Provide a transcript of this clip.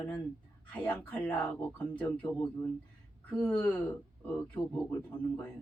하얀 칼라하고 검정 교복 입은 그 교복을 보는 거예요.